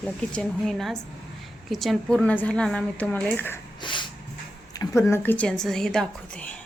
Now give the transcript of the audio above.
आपलं kitchen होईनाच. Kitchen पूर्ण झाला ना, मी तुम्हाला एक पूर्ण किचनचं हे दाखवते.